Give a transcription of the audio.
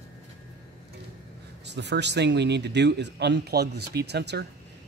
So the first thing we need to do is unplug the speed sensor.